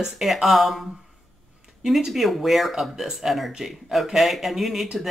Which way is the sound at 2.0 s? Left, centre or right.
Centre.